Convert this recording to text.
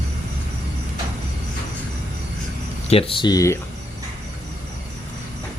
74